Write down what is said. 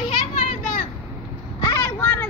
I have one of them. I have one of